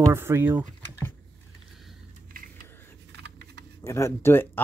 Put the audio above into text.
More for you. I'm gonna do it.